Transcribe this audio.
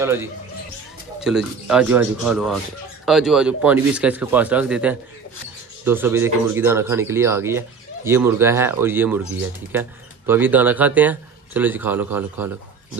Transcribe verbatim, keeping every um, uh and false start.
चलो जी चलो जी, आ जाओ आ जाओ, खा लो आके, आ जाओ आ जाओ। पानी भी इसका इसके पास रख देते हैं। दोस्तों अभी देखिए मुर्गी दाना खाने के लिए आ गई है। ये मुर्गा है और ये मुर्गी है, ठीक है। तो अभी दाना खाते हैं। चलो जी खा लो खा लो खा लो।